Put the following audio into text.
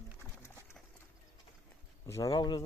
Жара вже.